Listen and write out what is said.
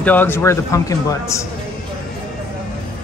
Dogs wear the pumpkin butts.